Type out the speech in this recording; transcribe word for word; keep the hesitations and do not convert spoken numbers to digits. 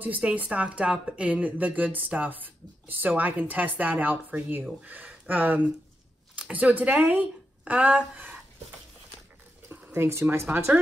To stay stocked up in the good stuff so I can test that out for you. Um, so today, uh, thanks to my sponsor,